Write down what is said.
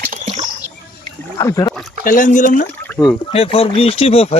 তাহলে আমি গেলাম না। এরপর বৃষ্টি।